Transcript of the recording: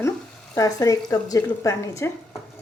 તો આશરે 1 કપ જેટલું પાણી છે.